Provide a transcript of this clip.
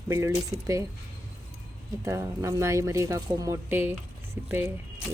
ಬೆಳ್ಳುಳ್ಳಿ ಸಿಪ್ಪೆ, ಮತ್ತು ನಮ್ಮ ನಾಯಿ ಮರಿಗೆ ಹಾಕೋ ಮೊಟ್ಟೆ ಸಿಪ್ಪೆ.